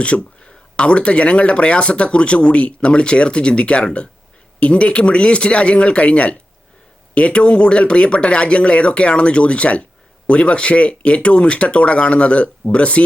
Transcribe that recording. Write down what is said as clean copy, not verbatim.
അവിടുത്തെ ജനങ്ങളുടെ പ്രയാസത്തെക്കുറിച്ച് കൂടി നമ്മൾ ചേർത്ത് ചിന്തിക്കാറുണ്ട്. ഇന്ത്യക്ക് മിഡിൽ ഈസ്റ്റ് രാജ്യങ്ങൾ കഴിഞ്ഞാൽ ഏറ്റവും കൂടുതൽ പ്രിയപ്പെട്ട രാജ്യങ്ങൾ ഏതൊക്കെയാണെന്ന് ചോദിച്ചാൽ ഒരുപക്ഷെ ഏറ്റവും ഇഷ്ടത്തോടെ കാണുന്നത് ബ്രസീൽ.